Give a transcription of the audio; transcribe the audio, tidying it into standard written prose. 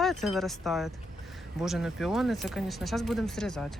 І виростає. Боже, ну піони, це, конечно, сейчас будем срезать.